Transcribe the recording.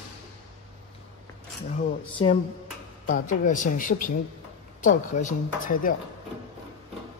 然后先把这个显示屏罩壳先拆掉。